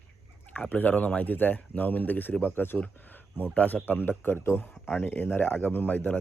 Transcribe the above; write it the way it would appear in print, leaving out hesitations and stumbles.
आपल्या सर्वांना माहितीच आहे, नवमिंद केसरी बकासूर मोठा असा कमबॅक करतो आणि येणाऱ्या आगामी मैदानात.